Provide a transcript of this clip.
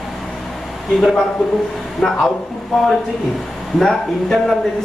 কি করে বার করবো না, আউটপুট পাওয়ার হচ্ছে কি না ইন্টারনাল।